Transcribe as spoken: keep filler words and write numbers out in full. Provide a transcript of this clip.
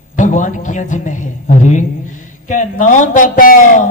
भगवान किया जिम्मे है। अरे। के ना दादा।